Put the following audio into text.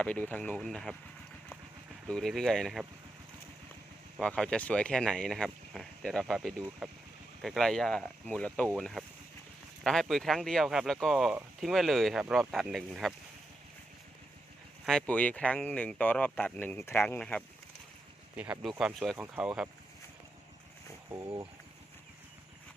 ไปดูทางนู้นนะครับ ดูเรื่อยๆนะครับ ว่าเขาจะสวยแค่ไหนนะครับเดี๋ยวเราพาไปดูครับใกล้ๆหญ้ามูลโตนะครับ เราให้ปุ๋ยครั้งเดียวครับ แล้วก็ทิ้งไว้เลยครับ รอบตัดหนึ่งครับ ให้ปุ๋ยครั้งหนึ่งต่อรอบตัดหนึ่งครั้งนะครับ นี่ครับดูความสวยของเขาครับ โอ้โห